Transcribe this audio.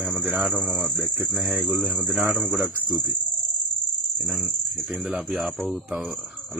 හැම දෙනාටම මම දැක්කෙත් නැහැ. ඒගොල්ලෝ හැම දෙනාටම ගොඩක් ස්තුතියි. එහෙනම් හෙට ඉඳලා අපි ආපහු තව.